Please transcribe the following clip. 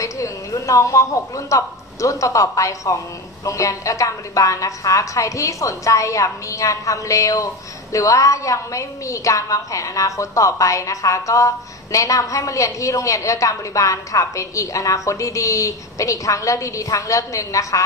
ไปถึงรุ่นน้องม.6 รุ่นต่อไปของโรงเรียนเอื้อการบริบาลนะคะ ใครที่สนใจอยากมีงานทำเร็ว หรือว่ายังไม่มีการวางแผนอนาคตต่อไปนะคะ ก็แนะนำให้มาเรียนที่โรงเรียนเอื้อการบริบาลค่ะ เป็นอีกอนาคตดีๆ เป็นอีกทางเลือกดีๆ ทางเลือกหนึ่งนะคะ